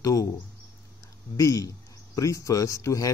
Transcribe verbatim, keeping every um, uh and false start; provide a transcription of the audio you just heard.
Two. B prefers to have.